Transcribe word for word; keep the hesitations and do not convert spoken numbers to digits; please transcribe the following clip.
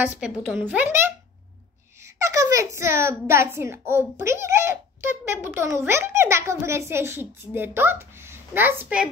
Dați pe butonul verde. Dacă vreți să dați în oprire, tot pe butonul verde. Dacă vreți să ieșiți de tot, dați pe